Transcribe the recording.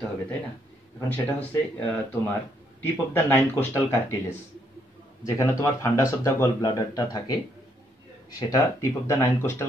হবে, তাই না? এখন সেটা হচ্ছে তোমার tip of the nine costal cartilage, যেখানে তোমার ফান্ডাস of the gall ব্লাডারটা থাকে, সেটা tip of the nine costal।